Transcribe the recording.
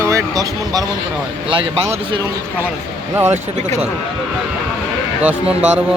Wait 10 মণ 12 মণ করে হয় লাগে। বাংলাদেশে এরকম কিছু খামার আছে। না, অনেক সেটা তো করে 10 মণ 12 মণ।